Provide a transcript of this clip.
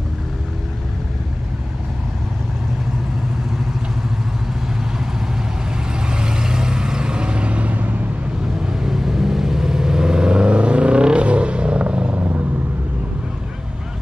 (no speech)